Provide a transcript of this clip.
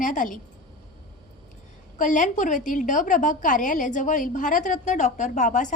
आली. कल्याण पूर्वेतील ड प्रभाग कार्यालय जवळील भारतरत्न डॉक्टर बाबासाहेब.